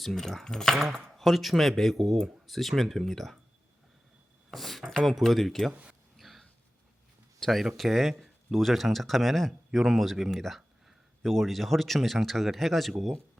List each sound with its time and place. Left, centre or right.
0.0 s speech: centre
4.5 s speech: centre
5.7 s speech: right
6.1 s a sound: centre
7.3 s speech: centre